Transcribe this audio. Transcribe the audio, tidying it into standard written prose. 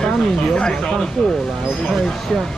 8米流马上过来，我看一下。